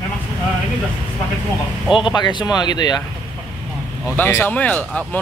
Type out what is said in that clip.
Memang ini udah sepaket semua, Bang. Oh, kepake semua gitu ya. Oke. Bang Samuel, mohon